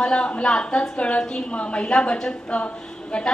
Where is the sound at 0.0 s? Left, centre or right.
Centre.